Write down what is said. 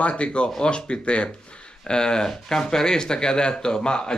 Simpatico ospite camperista che ha detto: ma